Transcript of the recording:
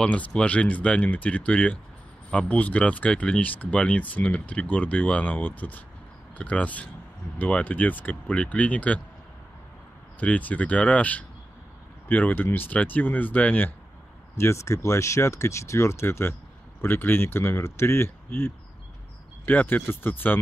План расположения здания на территории АБУЗ городская клиническая больница номер 3 города Иваново. Вот тут как раз два — это детская поликлиника, третий — это гараж, первый — это административное здание, детская площадка, четвертый — это поликлиника номер 3 и пятый — это стационар.